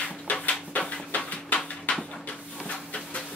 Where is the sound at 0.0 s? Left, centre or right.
Left.